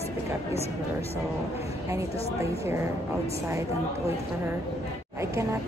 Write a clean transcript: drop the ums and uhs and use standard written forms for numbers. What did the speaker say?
Pick up Isber, so I need to stay here outside and wait for her. I cannot